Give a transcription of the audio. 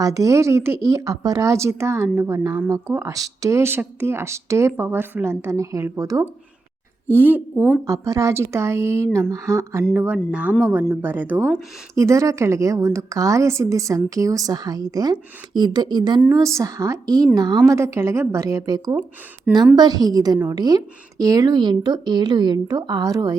ಅದೇ ರೀತಿ ಈ ಅಪರಾಜಿತ ಅನ್ನುವ ನಾಮಕ್ಕೂ ಅಷ್ಟೇ ಶಕ್ತಿ, ಅಷ್ಟೇ ಪವರ್ಫುಲ್ ಅಂತಲೇ ಹೇಳ್ಬೋದು. ಈ ಓಂ ಅಪರಾಜಿತಾಯೇ ನಮಃ ಅನ್ನುವ ನಾಮವನ್ನು ಬರೆದು ಇದರ ಕೆಳಗೆ ಒಂದು ಕಾರ್ಯಸಿದ್ಧಿ ಸಂಖ್ಯೆಯೂ ಸಹ ಇದೆ. ಇದನ್ನು ಸಹ ಈ ನಾಮದ ಕೆಳಗೆ ಬರೆಯಬೇಕು. ನಂಬರ್ ಹೀಗಿದೆ ನೋಡಿ, 787865.